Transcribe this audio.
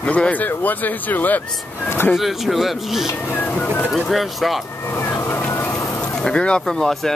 Once it hits your lips. Once it hits your lips, you can't stop. If you're not from Los